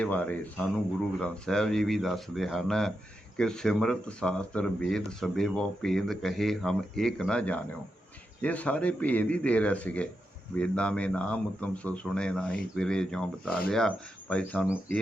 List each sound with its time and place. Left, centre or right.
0.0 s speech: centre